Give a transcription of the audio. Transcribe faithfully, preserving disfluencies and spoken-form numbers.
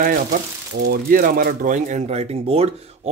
है यहाँ पर। और ये रहा हमारा drawing and writing board.